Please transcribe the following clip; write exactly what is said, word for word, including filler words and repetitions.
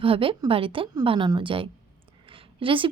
ভাবে বাড়িতে বানানো যায়। রেসিপি।